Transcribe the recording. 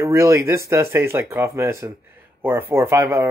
Really, this does taste like cough medicine or 5.